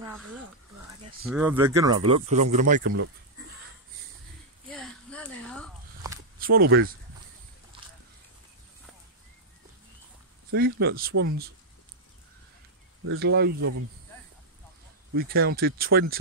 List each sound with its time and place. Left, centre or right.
1.2 s speech: centre
2.0 s speech: centre
4.6 s a sound: centre
6.0 s a sound: centre
6.4 s speech: right
10.5 s speech: right
13.0 s speech: right
15.1 s speech: right